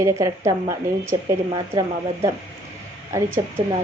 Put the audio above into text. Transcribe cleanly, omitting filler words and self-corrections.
Correct అమ్మ, నేను చెప్పేది మాత్రం అబద్ధం అని చెప్తున్నారు.